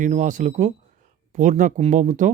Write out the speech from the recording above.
శ్రీనివాసులకు పూర్ణ కుంభముతో.